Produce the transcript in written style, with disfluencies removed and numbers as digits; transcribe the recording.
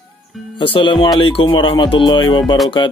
Assalamualaikum warahmatullahi wabarakatuh.